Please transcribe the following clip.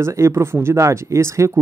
E profundidade. Esse recurso.